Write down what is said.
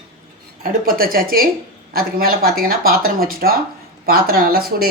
அடுப்பு வச்சாச்சு. அதுக்கு மேலே பார்த்தீங்கன்னா பாத்திரம் வச்சுட்டோம். பாத்திரம் நல்லா சூடு.